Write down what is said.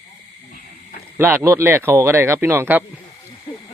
ลากรถแลกเขาก็ได้ครับพี่น้องครับ